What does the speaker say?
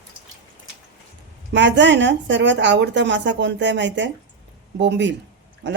माझा आहे ना सर्वात आवडता मासा कोणता आहे माहीत आहे? बोंबील. मला.